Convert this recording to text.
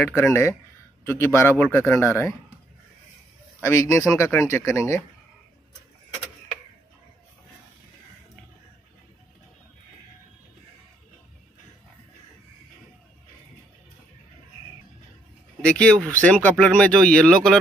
Current है जो कि 12 वोल्ट का करंट आ रहा है। अभी इग्निशन का करंट चेक करेंगे। देखिए सेम कपलर में जो येलो कलर